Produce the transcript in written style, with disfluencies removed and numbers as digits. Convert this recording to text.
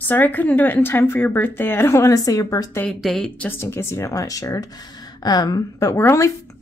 Sorry I couldn't do it in time for your birthday. I don't want to say your birthday date just in case you didn't want it shared. But we're only